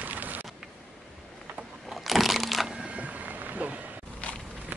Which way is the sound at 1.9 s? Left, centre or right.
Centre.